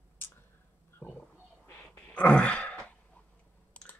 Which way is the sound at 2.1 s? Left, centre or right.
Centre.